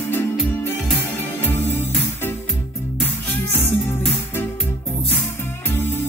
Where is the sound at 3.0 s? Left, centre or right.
Left.